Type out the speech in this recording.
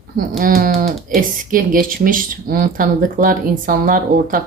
Eski geçmiş tanıdıklar, insanlar, ortak.